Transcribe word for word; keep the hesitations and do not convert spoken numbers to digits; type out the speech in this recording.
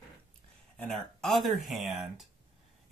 And our other hand